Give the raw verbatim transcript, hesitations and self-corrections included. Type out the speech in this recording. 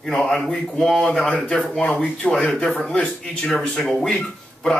you know, on week one, then I'll hit a different one on week two. I hit a different list each and every single week. But I